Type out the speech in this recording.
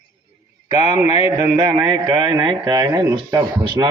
काम नाही, धंदा नाही, काय नाही, काय नाही, नुसता घोषणा.